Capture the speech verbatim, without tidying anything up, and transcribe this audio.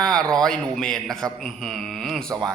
ห้าร้อย ลูเมนนะครับ อือหือสว่าง